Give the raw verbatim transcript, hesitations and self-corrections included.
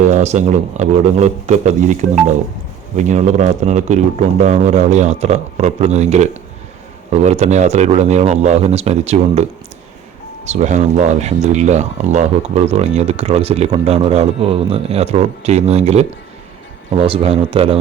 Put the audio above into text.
പ്രയാസങ്ങളും അപകടങ്ങളൊക്കെ പതിയിരിക്കുന്നുണ്ടാവും. അപ്പോൾ ഇങ്ങനെയുള്ള പ്രാർത്ഥനകളൊക്കെ ഉരുവിട്ടുകൊണ്ടാണ് ഒരാൾ യാത്ര പുറപ്പെടുന്നതെങ്കിൽ, അതുപോലെ തന്നെ യാത്രയിലുടനീളം അള്ളാഹുവിനെ സ്മരിച്ചുകൊണ്ട് സുബ്ഹാനല്ലാഹ്, അൽഹംദുലില്ലാഹ്, അള്ളാഹു അക്ബർ തുടങ്ങിയ ദിക്റുകളൊക്കെ ചൊല്ലിക്കൊണ്ടാണ് ഒരാൾ പോകുന്ന യാത്ര ചെയ്യുന്നതെങ്കിൽ അള്ളാഹു സുബ്ഹാനഹു വതആല.